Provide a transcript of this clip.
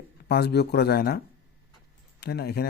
5 বিয়োগ করা যায় না, তাই না? এখানে।